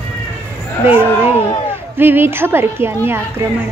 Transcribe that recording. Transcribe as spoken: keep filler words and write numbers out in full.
वेळोवेळी विविध परकीयांनी आक्रमण.